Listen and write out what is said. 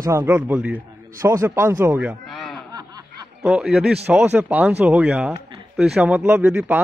हाँ गलत बोल दिए, 100 से 500 हो गया। तो यदि 100 से 500 हो गया तो इसका मतलब यदि।